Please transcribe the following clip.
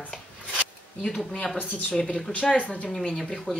YouTube меня простит, что я переключаюсь, но тем не менее приходит.